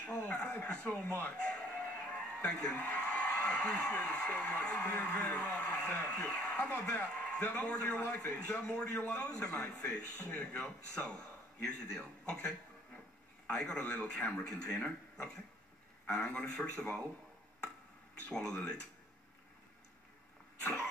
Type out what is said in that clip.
Oh, thank you so much. Thank you. I appreciate it so much. You're very welcome. Thank you. How about that? Is that more to your liking? Is that more to your liking? Those are my fish. There you go. So, here's the deal. Okay. I got a little camera container. Okay. And I'm going to, first of all, swallow the lid.